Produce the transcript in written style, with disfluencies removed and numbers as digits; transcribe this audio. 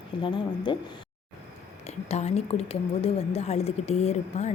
இல்லைனா வந்து டானிக் குடிக்கும்போது வந்து அழுதுகிட்டே இருப்பான்.